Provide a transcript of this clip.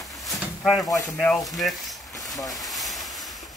Kind of like a Mel's mix, but.